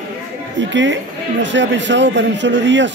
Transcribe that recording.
Y que no sea pensado para un solo día.